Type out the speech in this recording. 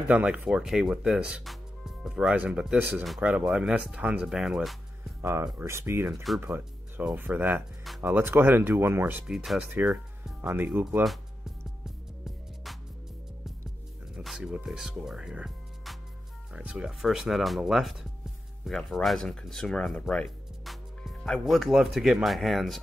I've done like 4K with this, with Verizon, but this is incredible. I mean, that's tons of bandwidth or speed and throughput. So for that, let's go ahead and do one more speed test here on the Ookla. And let's see what they score here. All right, so we got FirstNet on the left. We got Verizon Consumer on the right. I would love to get my hands